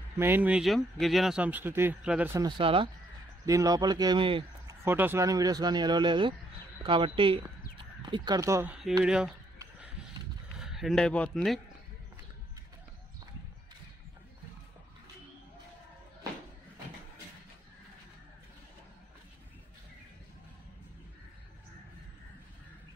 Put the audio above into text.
Main museum, గిరిజన సంస్కృతి ప్రదర్శనశాల. దీని లోపలికి ఏమి ఫొటోస్ కానీ వీడియోస్ కానీ ఎలవలేదు కాబట్టి ఇక్కడితో ఈ వీడియో ఎండ్ అయిపోతుంది.